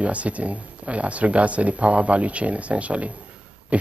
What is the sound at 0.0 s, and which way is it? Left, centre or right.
Speech, right.